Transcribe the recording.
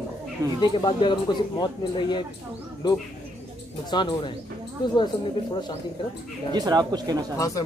जीतने के बाद भी अगर उनको सिर्फ मौत मिल रही है, लोग नुकसान हो रहे हैं, तो इस वजह से हमने फिर थोड़ा शांति की तरफ। जी सर, आप कुछ कहना चाह रहे हैं?